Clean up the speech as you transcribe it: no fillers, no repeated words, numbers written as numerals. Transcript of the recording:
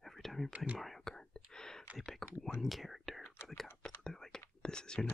Every time you're playing Mario Kart, they pick one character for the cup. They're like, this is your